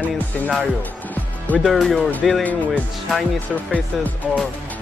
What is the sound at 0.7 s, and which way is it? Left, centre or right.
Music, left.